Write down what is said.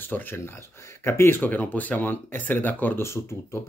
Storce il naso. Capisco che non possiamo essere d'accordo su tutto.